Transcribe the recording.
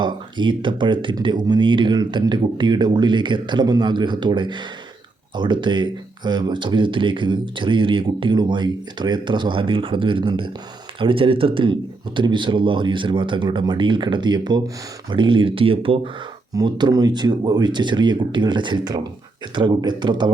ഈത്തപ്പഴത്തിന്റെ ഉമിനീരുകൾ തന്റെ കുട്ടിയുടെ ഉള്ളിലേക്ക് എത്തണമെന്ന ആഗ്രഹത്തോടെ അവിടുത്തെ സവിധത്തിലേക്ക് ചെറിയ ചെറിയ കുട്ടികളുമായി എത്രയെത്ര സ്വഹാബികൾ കടന്നു വരുന്നുണ്ട്. അവിടെ ചരിത്രത്തിൽ മുത്തുനബി സല്ലല്ലാഹു അലൈഹി വസല്ലമ തങ്ങളുടെ മടിയിൽ കിടത്തിയപ്പോൾ, മടിയിലിരുത്തിയപ്പോൾ മൂത്രമൊഴിച്ച ചെറിയ കുട്ടികളുടെ ചരിത്രം എത്ര എത്ര തവണ.